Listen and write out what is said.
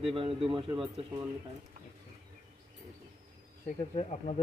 পারে না, 2 মাসের বাচ্চা সমান খায়। সেক্ষেত্রে আপনাদের।